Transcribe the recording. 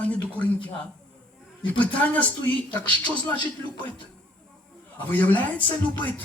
До Коринтян. І питання стоїть, так що значить любити? А виявляється, любити.